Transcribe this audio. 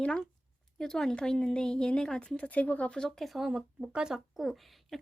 요조안이 더 있는데 얘네가 진짜 재고가 부족해서 막 못 가져왔고.